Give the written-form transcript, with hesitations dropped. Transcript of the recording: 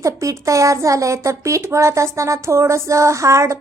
इथं पीठ तयार झालंय. तर पीठ मळत असताना थोडंसं हार्ड.